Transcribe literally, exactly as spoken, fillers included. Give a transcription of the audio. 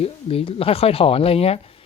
หรือค่อยๆถอนอะไรเงี้ย